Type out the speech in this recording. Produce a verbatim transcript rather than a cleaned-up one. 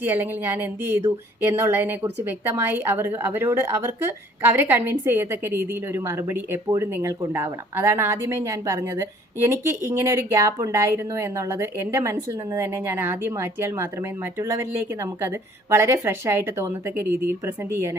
അല്ലെങ്കിൽ ഞാൻ എന്ത് ചെയ്തു എന്നുള്ളതിനെക്കുറിച്ച് വ്യക്തമായി അവർ അവരോട് അവർക്ക് അവരെ കൺവിൻസ് ചെയ്യത്തക്ക രീതിയിൽ ഒരു മറുപടി എപ്പോഴും നിങ്ങൾക്കുണ്ടാവണം. അതാണ് ആദ്യമേ ഞാൻ പറഞ്ഞത്. എനിക്ക് ഇങ്ങനെ ഒരു ഗ്യാപ്പ് ഉണ്ടായിരുന്നു എന്നുള്ളത് എന്റെ മനസ്സിൽ നിന്ന് തന്നെ ഞാൻ ആദ്യം മാറ്റിയാൽ മാത്രമേ മറ്റുള്ളവരിലേക്ക് നമുക്കത് വളരെ ഫ്രഷായിട്ട് തോന്നത്തക്ക രീതിയിൽ പ്രസൻറ്റ് ചെയ്യാൻ.